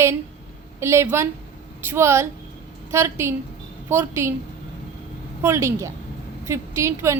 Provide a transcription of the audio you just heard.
10, 11, 12, 13, 14, holding घ्या. 15, 20.